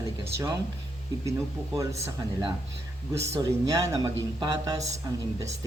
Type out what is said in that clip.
Alegasyong ipinupukol sa kanila. Gusto rin niya na maging patas ang imbestigasyon.